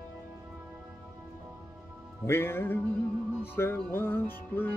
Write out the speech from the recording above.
Winds that once blew.